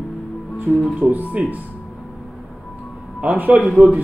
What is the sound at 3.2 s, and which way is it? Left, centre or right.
Speech, right.